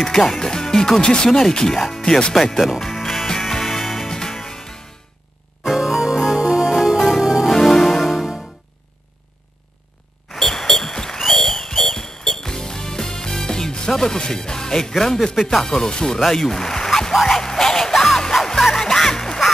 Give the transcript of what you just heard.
Card. I concessionari Kia ti aspettano. Il sabato sera è grande spettacolo su Rai 1. È pure spiritosa sta ragazza!